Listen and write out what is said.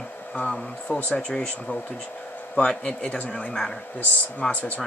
full saturation voltage, but it doesn't really matter. This MOSFET's running.